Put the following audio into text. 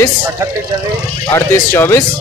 3824।